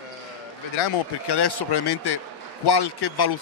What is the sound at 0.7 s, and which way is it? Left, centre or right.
Speech, left.